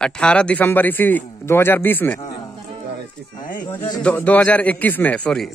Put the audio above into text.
18 दिसंबर इसी 2020 में, 2021 में, सॉरी।